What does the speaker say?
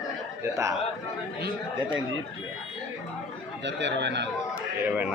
జత జత ఎంత చెప్తుంది? జత 24. 24.